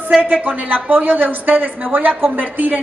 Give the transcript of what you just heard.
Sé que con el apoyo de ustedes me voy a convertir en